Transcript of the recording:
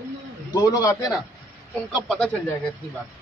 दो लोग आते हैं ना, उनका पता चल जाएगा इतनी बात।